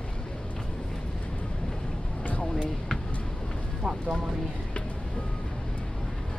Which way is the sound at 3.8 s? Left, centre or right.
Right.